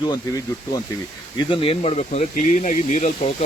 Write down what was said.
ಅಂತೀವಿ, ಜುಟ್ಟು ಅಂತೀವಿ. ಇದನ್ನ ಏನ್ ಮಾಡಬೇಕು ಅಂದ್ರೆ ಕ್ಲೀನಾಗಿ ನೀರಲ್ಲಿ ತೊಳ್ಕೊ.